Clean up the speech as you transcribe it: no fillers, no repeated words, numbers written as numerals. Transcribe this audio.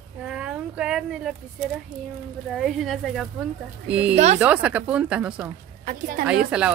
Ah, un cuaderno y lapiceros y un borrador y una sacapuntas. Y dos sacapuntas, ¿no son? Aquí están. Ahí está la